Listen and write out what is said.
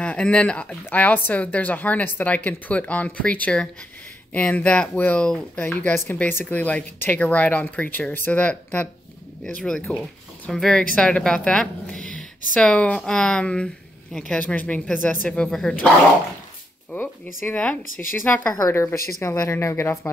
And then I also, there's a harness that I can put on Preacher, and that will, you guys can basically like take a ride on Preacher. So that is really cool. So I'm very excited about that. So, yeah, Cashmere's being possessive over her toy. Oh, you see that? See, she's not gonna hurt her, but she's gonna let her know, get off my